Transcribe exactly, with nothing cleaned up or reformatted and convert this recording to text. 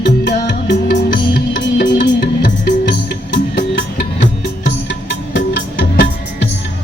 বৃন্দাবনে।